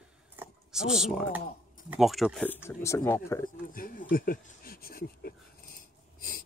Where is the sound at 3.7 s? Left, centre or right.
Left.